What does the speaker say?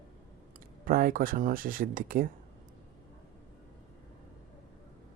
প্রায় কষানোর শেষের দিকে।